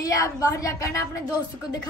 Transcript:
ये आप बाहर जाकर ना अपने दोस्त को दिखा।